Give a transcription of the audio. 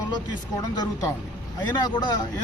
తీసుకోవడం జరుగుతూ ఉంది. అయినా కూడా.